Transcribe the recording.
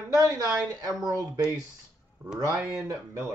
99 Emerald Base, Ryan Miller.